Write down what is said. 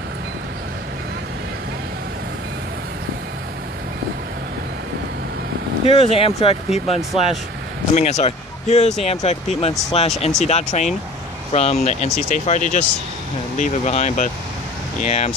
Here is the Amtrak Piedmont slash, I mean, I'm sorry. Here is the Amtrak Piedmont slash NCDOT train from the NC State Fair. They just leave it behind, but yeah, I'm